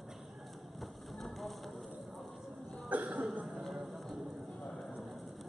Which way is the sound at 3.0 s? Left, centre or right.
Right.